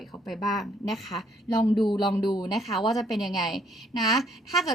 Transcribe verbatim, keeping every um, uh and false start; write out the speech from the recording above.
เข้าไปบ้างนะคะ ลองดูลองดูนะคะว่าจะเป็นยังไงนะ ถ้าเกิด